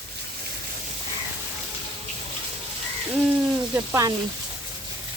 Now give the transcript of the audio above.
যে পানি।